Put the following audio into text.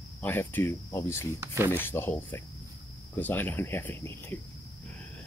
I have to obviously furnish the whole thing because I don't have anything.